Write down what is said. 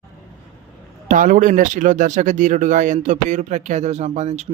టాలీవుడ్ ఇండస్ట్రీలో దర్శక ధీరుడుగా ఎంతో పేరు ప్రఖ్యాతులు సంపాదించుకున్న.